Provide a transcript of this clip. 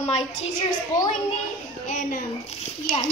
My teacher's bullying me, and yeah.